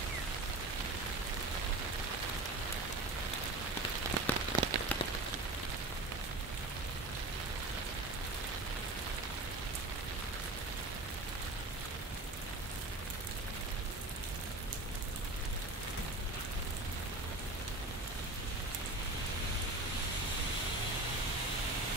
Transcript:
(no speech)